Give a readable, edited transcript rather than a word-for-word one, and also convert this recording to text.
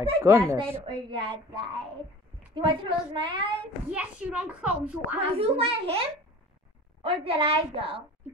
Goodness. That side or that side? You want to close my eyes? Yes, you don't close your eyes. You went him? Or did I go?